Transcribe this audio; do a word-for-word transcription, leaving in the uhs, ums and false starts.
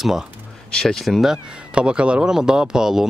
Şeklinde tabakalar var ama daha pahalı.